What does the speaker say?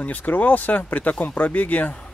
Не вскрывался при таком пробеге.